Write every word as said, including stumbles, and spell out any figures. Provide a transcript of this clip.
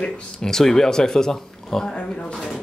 Mm, so you wait outside first, huh? Oh. I, I wait outside.